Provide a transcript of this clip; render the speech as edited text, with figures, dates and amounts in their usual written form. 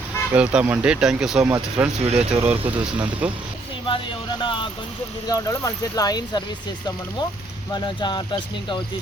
వెళ్తామండి. Thank you so much friends, video చివరి వరకు చూసినందుకు. ఈ మాదిరి ఎవరైనా కొంచెం విడిగా ఉండాలో మన చేతిలో అయిన సర్వీస్ చేస్తాం మనము. మన ట్రస్ట్ ఇంకా వచ్చి.